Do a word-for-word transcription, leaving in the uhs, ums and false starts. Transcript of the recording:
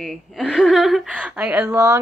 Like, as long